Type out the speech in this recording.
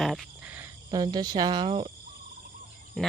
ตอนเช้าๆ